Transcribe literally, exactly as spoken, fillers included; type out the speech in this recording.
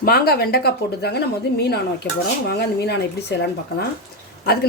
மாங்காய் வெண்டைக்காய் போட்டு தாங்க நம்ம வந்து மீன் ஆணம் வைக்க போகிறோம். வாங்க அந்த மீன் ஆணம் எப்படி செய்யலான்னு பார்க்கலாம். அதுக்கு.